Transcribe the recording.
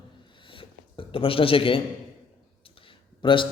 તો પ્રશ્ન છે કે પ્રશ્ન.